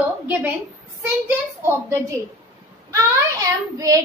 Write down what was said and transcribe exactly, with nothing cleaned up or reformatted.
Given sentence of the day. I am very.